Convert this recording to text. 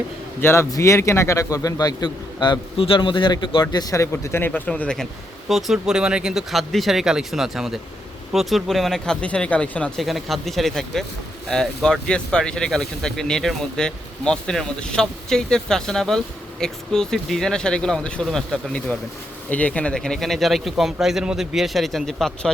যারা বিয়ের কেনাকাটা করবেন বা একটু পূজার মধ্যে যারা একটু গর্জিয়াস শাড়ি পরতে চান, এই পাশটার মধ্যে দেখেন প্রচুর পরিমাণে কিন্তু খাদ্য শাড়ির কালেকশন আছে আমাদের। প্রচুর পরিমাণে খাদ্য শাড়ির কালেকশন আছে। এখানে খাদ্য শাড়ি থাকবে, gorgeous party sari collection থাকবে, নেটের মধ্যে, মসলিনের মধ্যে সবচেয়ে ফ্যাশনেবল এক্সক্লুসিভ ডিজাইনের শাড়িগুলো আমাদের শোরুমে আসলে আপনারা নিতে পারবেন। এই যে এখানে দেখেন, এখানে যারা একটু কম প্রাইসের মধ্যে বিয়ের শাড়ি চান, যে 5-6।